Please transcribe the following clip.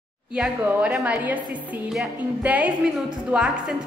E agora, Maria Cecília, em 10 minutos do Accent.